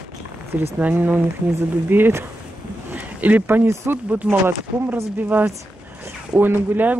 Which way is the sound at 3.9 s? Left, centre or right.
Right.